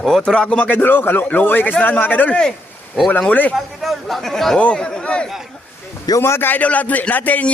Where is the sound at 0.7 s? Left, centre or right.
Left.